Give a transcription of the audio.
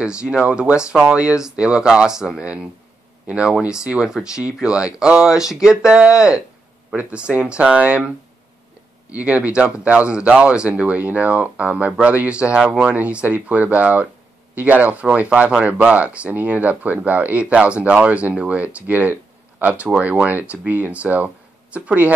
Because, you know, the Westfalias, they look awesome, and, you know, when you see one for cheap, you're like, oh, I should get that! But at the same time, you're going to be dumping thousands of dollars into it, you know. My brother used to have one, and he said he got it for only $500, and he ended up putting about $8,000 into it to get it up to where he wanted it to be, and so it's a pretty